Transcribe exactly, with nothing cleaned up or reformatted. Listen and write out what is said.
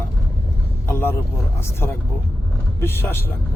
আল্লাহর উপর আস্থা রাখবো, বিশ্বাস রাখবো।